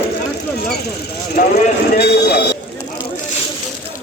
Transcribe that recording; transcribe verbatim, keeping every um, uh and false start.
નવ્ય shade ઉપર.